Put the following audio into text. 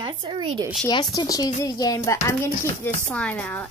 That's a redo. She has to choose it again, but I'm going to keep this slime out.